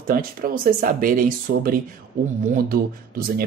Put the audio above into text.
Importantes para vocês saberem sobre o mundo dos